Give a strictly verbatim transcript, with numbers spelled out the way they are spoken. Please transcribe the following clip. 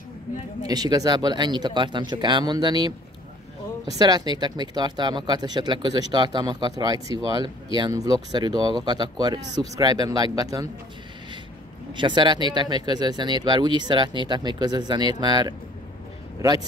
És igazából ennyit akartam csak elmondani. Ha szeretnétek még tartalmakat, esetleg közös tartalmakat Rajcival, ilyen vlogszerű dolgokat, akkor subscribe and like button. És ha szeretnétek még közös zenét, bár úgyis szeretnétek még közös zenét, mert Rajci.